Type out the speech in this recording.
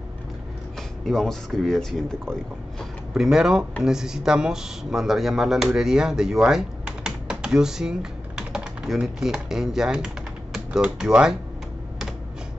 Y vamos a escribir el siguiente código. Primero necesitamos mandar llamar la librería de UI using UnityEngine.UI.